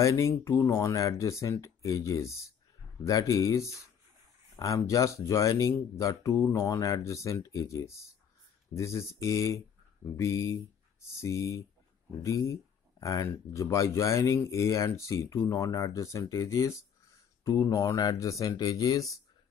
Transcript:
Joining two non-adjacent edges, that is, I am just joining the two non-adjacent edges. This is A, B, C, D, and by joining A and C, two non-adjacent edges, two non-adjacent edges.